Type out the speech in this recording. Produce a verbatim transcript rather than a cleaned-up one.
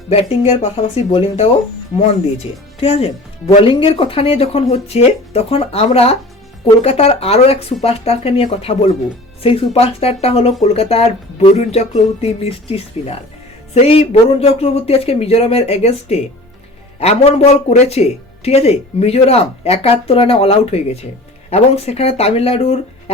ব্যাটিংয়ের পাশাপাশি বোলিংটাও মন দিয়েছে, ঠিক আছে? বোলিংয়ের কথা নিয়ে যখন হচ্ছে, তখন আমরা কলকাতার আরও এক সুপারস্টারকে নিয়ে কথা বলবো। সেই সুপারস্টারটা হলো কলকাতার বরুণ চক্রবর্তী, মিস্ট্রি স্পিনার। সেই বরুণ চক্রবর্তী আজকে মিজোরামের এগেনস্টে এমন বল করেছে, ঠিক আছে, মিজোরাম একাত্তর রানে অল আউট হয়ে গেছে এবং সেখানে তামিলনাড়ুর।